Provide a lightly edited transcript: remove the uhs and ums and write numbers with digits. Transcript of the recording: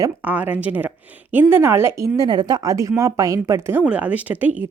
Orange நிறம். இந்த நாளில் இந்த நிறத்தை அதிகமாக பயன்படுத்துங்க, உங்களுக்கு அதிர்ஷ்டத்தை.